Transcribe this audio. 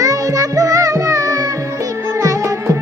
आई दाखवाना. विठुरायाची.